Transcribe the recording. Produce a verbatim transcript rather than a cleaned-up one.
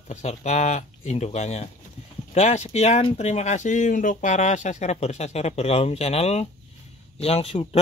Beserta indukannya. Udah sekian, terima kasih untuk para subscriber-subscriber Kahum Channel yang sudah.